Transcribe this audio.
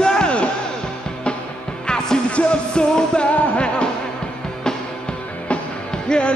I see the tough so bad. Yeah.